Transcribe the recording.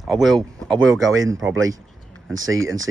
I will go in probably and see.